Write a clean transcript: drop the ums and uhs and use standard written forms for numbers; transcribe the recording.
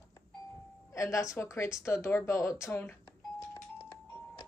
And that's what creates the doorbell tone.